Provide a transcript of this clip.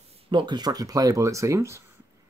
Not constructed playable, it seems.